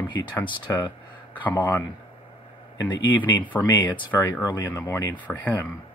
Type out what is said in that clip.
He tends to come on in the evening for me. It's very early in the morning for him.